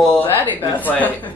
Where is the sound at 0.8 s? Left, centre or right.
Left.